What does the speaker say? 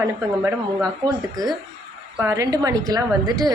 அனுப்புங்க மேடம், உங்கள் அக்கௌண்ட்டுக்கு 2 மணிக்கெலாம் வந்துட்டு.